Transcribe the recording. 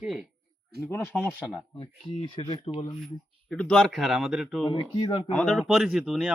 কি এমনি কোনো সমস্যা না। মানে কি সেটা একটু বলেন দি। একটু দরকার আমাদের, একটু মানে কি দরকার? আমাদের একটু পরিচিত উনি।